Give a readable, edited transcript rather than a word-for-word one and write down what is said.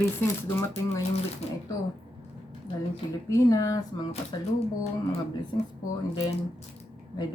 Blessings dumating ngayong week na ito. Galing Pilipinas, mga pasalubong, mga blessings po. And then, may